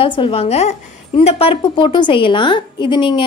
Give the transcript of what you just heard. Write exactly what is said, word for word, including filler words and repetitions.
சொல்லுவாங்க. இந்த பருப்பு போட்டும் செய்யலாம். இது நீங்கள்.